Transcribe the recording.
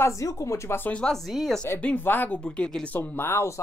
Vazio com motivações vazias, é bem vago porque eles são maus.